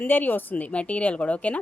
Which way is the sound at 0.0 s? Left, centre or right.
Left.